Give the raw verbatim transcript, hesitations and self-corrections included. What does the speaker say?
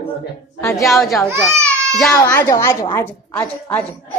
हाँ जाओ जाओ जाओ जाओ, आ जाओ आ जाओ आ जाओ आ जाओ आ जाओ।